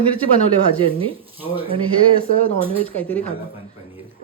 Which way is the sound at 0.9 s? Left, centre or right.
Centre.